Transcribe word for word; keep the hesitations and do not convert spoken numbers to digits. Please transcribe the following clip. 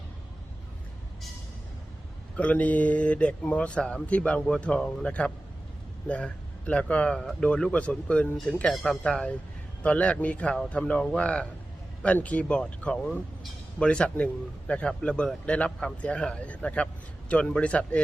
กรณีเด็กม สาม ที่บางบัวทองนะครับ นะแล้วก็โดนลูกกระสุนปืนถึงแก่ความตาย ตอนแรกมีข่าวทำนองว่าแป้นคีย์บอร์ดของ บริษัทหนึ่งนะครับระเบิดได้รับความเสียหายนะครับ จนบริษัท